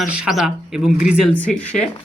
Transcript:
সাদা এবং গ্রিজেল সে।